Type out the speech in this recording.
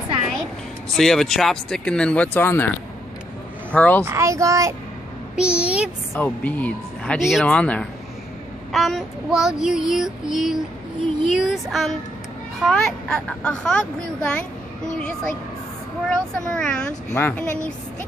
Side. So you have a chopstick, and then what's on there? Pearls? I got beads. Oh, beads. How'd you get them on there? Well, you use a hot glue gun, and you just like swirl some around. Wow. And then you stick